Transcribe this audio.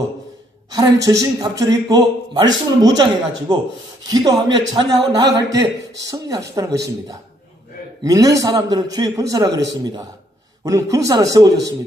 하나님 전신갑주를 입고 말씀을 무장해가지고 기도하며 찬양하고 나아갈 때 승리할 수 있다는 것입니다. 믿는 사람들은 주의 군사라 그랬습니다. 우리는 군사로 세워졌습니다.